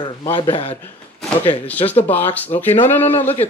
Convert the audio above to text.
My bad. Okay, it's just a box. Okay, no, no, no, no. Look at.